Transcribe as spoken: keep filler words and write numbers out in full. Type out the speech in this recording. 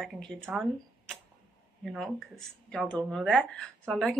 Back in Cape Town, you know, because y'all don't know that. So I'm back.